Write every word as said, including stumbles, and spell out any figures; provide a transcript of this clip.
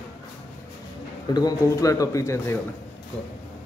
ଗୋଟେ କ'ଣ କହୁଥିଲା, ଟପିକ୍ ଚେଞ୍ଜ ହେଇଗଲା, କହ।